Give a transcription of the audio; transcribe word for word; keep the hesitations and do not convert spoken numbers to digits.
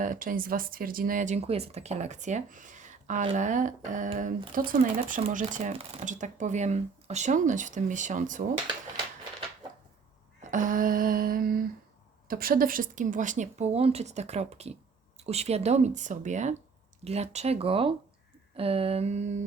Część z Was stwierdzi, no ja dziękuję za takie lekcje, ale to, co najlepsze możecie, że tak powiem, osiągnąć w tym miesiącu, to przede wszystkim właśnie połączyć te kropki, uświadomić sobie, dlaczego